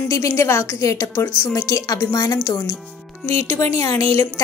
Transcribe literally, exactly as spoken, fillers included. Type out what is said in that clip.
സന്ദീപിന്റെ വാക്ക് കേട്ടപ്പോൾ സുമയ്ക്ക് അഭിമാനം തോന്നി. വീട്ടുപണിയാണേലും.